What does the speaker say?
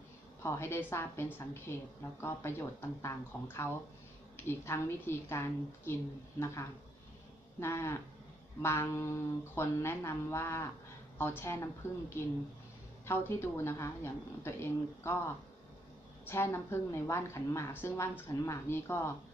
พอให้ได้ทราบเป็นสังเขปแล้วก็ประโยชน์ต่างๆของเขา อีกทั้งวิธีการกินนะคะ น่า บางคนแนะนำว่าเอาแช่น้ำผึ้งกิน เท่าที่ดูนะคะ อย่างตัวเองก็ แช่น้ำผึ้งในว่านขันหมาก ซึ่งว่านขันหมากนี่ก็